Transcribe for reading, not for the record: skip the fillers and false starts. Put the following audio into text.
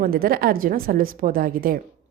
ಹೊಂದಿದರೆ ಅರ್ಜಿನ ಸಲ್ಲಿಸಬಹುದಾಗಿದೆ.